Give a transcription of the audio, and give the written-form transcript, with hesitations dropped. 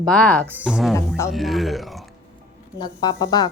Box. Ilang taon na nagpapabox.